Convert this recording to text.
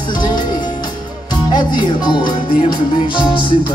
The day at the airport, the information.